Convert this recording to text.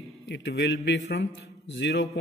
It will be from 0.